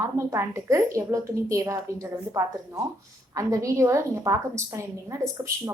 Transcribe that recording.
Normal பேண்ட்டுக்கு எவ்வளோ துணி தேவை அப்படின்றத வந்து பார்த்துருந்தோம். அந்த வீடியோவை நீங்கள் பார்க்க மிஸ் பண்ணியிருந்தீங்கன்னா டிஸ்கிரிப்ஷன்.